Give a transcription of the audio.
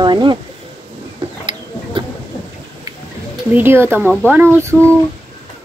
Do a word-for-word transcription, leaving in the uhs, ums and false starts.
भने भिडियो त म बनाउँछु।